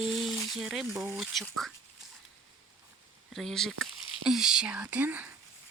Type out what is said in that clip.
Рибочок. Рижик. І ще один.